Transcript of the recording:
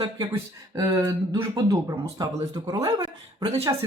Так якось дуже по-доброму ставились до королеви. Проте час.